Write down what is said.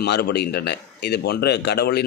மாறுபடுகின்றன. இது போன்று கடவுளின்.